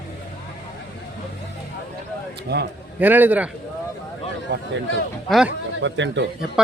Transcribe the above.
ಏನು ಹೇಳಿದ್ರ? 78. ಹಾಂ? 78.